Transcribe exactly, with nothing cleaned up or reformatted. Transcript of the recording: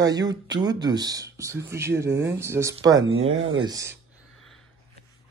Caiu tudo, os refrigerantes, as panelas.